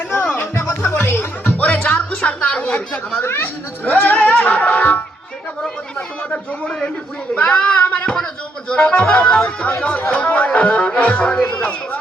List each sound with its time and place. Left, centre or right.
0.1 s music: left
0.5 s music: left
0.9 s music: left
3.2 s speech: left
3.8 s music: left
6.3 s a man's voice: centre
7.9 s a sound: left
8.7 s speech: left
11.5 s a sound: left